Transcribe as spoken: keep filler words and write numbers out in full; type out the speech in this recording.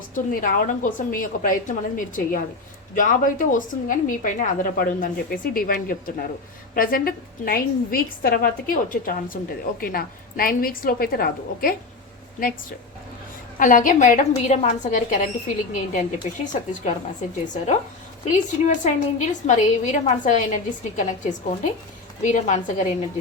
వస్తుంది. రావడం కోసం మీ యొక్క ప్రయత్నం అనేది మీరు చేయాలి. జాబ్ అయితే వస్తుంది కానీ మీ పైన ఆధారపడి ఉందని చెప్పేసి డివైన్ చెప్తున్నారు. Present nine weeks తర్వాతకి వచ్చే ఛాన్స్ ఉంటుంది, ఓకేనా? నైన్ వీక్స్ లోపు అయితే రాదు. ఓకే, నెక్స్ట్ అలాగే మేడం వీరమానస గారి కరెంట్ ఫీలింగ్ ఏంటి అని చెప్పేసి సతీష్ గారు మెసేజ్ చేశారు. Please universe and angels, మరి వీరమానస ఎనర్జీస్ని కనెక్ట్ చేసుకోండి. వీరమానస గారి ఎనర్జీస్.